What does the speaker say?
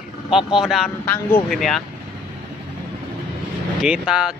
kokoh dan tangguh ini ya. Kita